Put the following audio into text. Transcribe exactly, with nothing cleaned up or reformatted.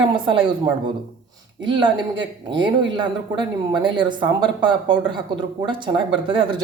Masala use ಮಾಡ್ಬೋದು. ಇಲ್ಲ ನಿಮಗೆ ಏನೂ ಇಲ್ಲ ಅಂದರೂ ಕೂಡ ನಿಮ್ಮ ಮನೇಲಿರೋ ಸಾಂಬಾರು ಪ ಪೌಡ್ರ್ ಹಾಕಿದ್ರು ಕೂಡ ಚೆನ್ನಾಗಿ ಬರ್ತದೆ. ಅದ್ರ.